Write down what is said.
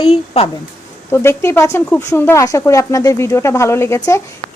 পাবেন। তো দেখতেই পাচ্ছেন খুব সুন্দর। আশা করি আপনাদের ভিডিওটা ভালো লেগেছে।